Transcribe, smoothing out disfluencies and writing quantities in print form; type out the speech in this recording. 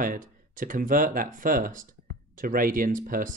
To convert that first to radians per